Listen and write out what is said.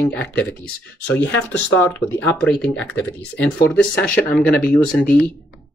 Activities. So you have to start with the operating activities. And for this session, I'm going to be using the